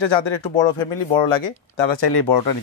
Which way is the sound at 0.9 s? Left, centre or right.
Left.